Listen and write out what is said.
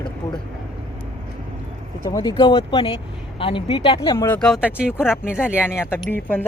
पुढं त्याच्यामध्ये गवत पण आहे आणि बी टाकल्यामुळं गवताची खुरापणी झाली आणि आता बी पण.